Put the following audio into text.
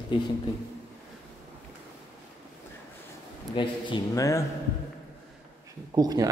Лесенкой. Гостиная. Кухня.